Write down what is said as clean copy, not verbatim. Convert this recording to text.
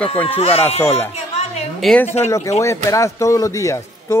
Con Sugar Azola. Eso es lo que voy a esperar todos los días.